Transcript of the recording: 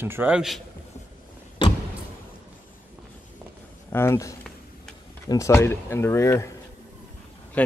Throughout, and inside in the rear, plenty.